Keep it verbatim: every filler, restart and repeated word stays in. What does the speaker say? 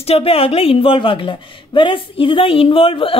டிஸ்டர்பே ஆகலை, இன்வால்வ் ஆகலை. வேற இதுதான் இன்வால்வ்.